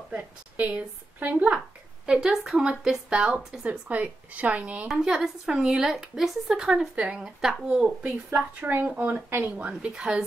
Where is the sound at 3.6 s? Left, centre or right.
Right.